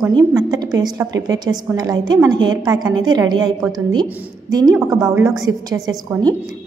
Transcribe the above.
మెత్తటి పేస్ట్లా ప్రిపేర్ చేసుకున్నట్లయితే మన హెయిర్ ప్యాక్ అనేది రెడీ అయిపోతుంది. దీన్ని ఒక బౌల్లోకి షిఫ్ట్ చేసేసుకొని.